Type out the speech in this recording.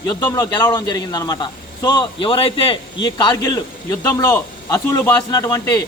యుద్ధంలో గెలవడం జరిగిందనమాట. సో ఎవరైతే ఈ కార్గిల్ యుద్ధంలో అసూలు బాసినటువంటి